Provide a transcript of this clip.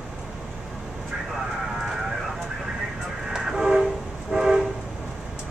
(no speech)